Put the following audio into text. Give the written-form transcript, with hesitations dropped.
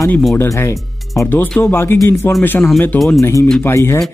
Model है। और दोस्तों बाकी की इंफॉर्मेशन हमें तो नहीं मिल पाई है।